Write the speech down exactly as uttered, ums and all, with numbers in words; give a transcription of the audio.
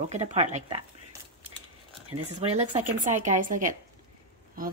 Broke it apart like that. And this is what it looks like inside, guys. Look at all.